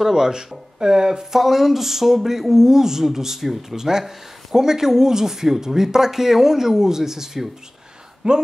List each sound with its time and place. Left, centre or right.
0.1 s speech: right
1.3 s speech: centre
8.2 s speech: right